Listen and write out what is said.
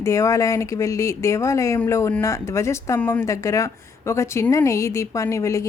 దేవాలయానికి వెళ్ళి దేవాలయంలో ఉన్న ధ్వజస్తంభం దగ్గర ఒక చిన్న నెయ్యి దీపాన్ని.